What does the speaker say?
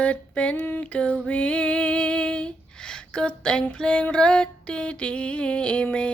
ดเป็นกวี ก็แต่งเพลงรักดีๆไม่